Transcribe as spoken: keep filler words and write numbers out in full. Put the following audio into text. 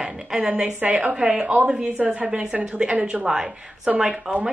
And then they say, okay, all the visas have been extended till the end of July. So I'm like, oh my